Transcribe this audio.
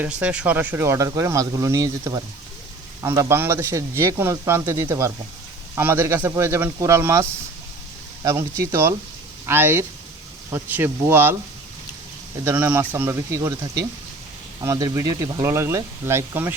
কাছ থেকে সরাসরি অর্ডার করে মাছগুলো নিয়ে যেতে পারেন। আমরা বাংলাদেশের যে কোনো প্রান্তে দিতে পারবো। আমাদের কাছে পেয়ে যাবেন কোরাল মাছ এবং চিতল, আইর, হচ্ছে বোয়াল, এ ধরনের মাছ আমরা বিক্রি করে থাকি। আমাদের ভিডিওটি ভালো লাগলে লাইক, কমেন্ট।